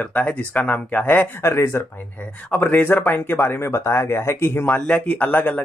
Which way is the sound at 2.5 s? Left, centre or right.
Left.